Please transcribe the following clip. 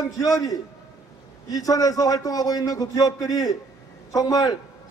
기업이 이천에서 활동하고 있는 그 기업들이 정말.